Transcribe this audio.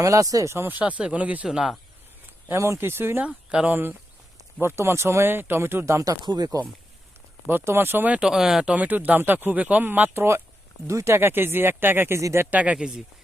ঝামেলা আছে, সমস্যা আছে কোনো কিছু না, এমন কিছুই না। কারণ বর্তমান সময়ে টমেটোর দামটা খুবই কম। বর্তমান সময়ে টমেটোর দামটা খুবই কম, মাত্র 2 টাকা কেজি, 1 টাকা কেজি, 1.5 টাকা কেজি।